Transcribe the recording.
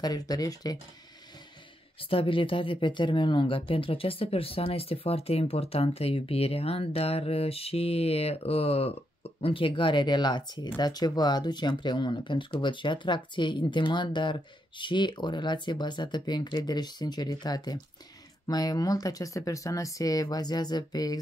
Care își dorește stabilitate pe termen lung. Pentru această persoană este foarte importantă iubirea, dar și închegarea relației, dar ce vă aduce împreună, pentru că văd și atracție intimă, dar și o relație bazată pe încredere și sinceritate. Mai mult, această persoană se bazează pe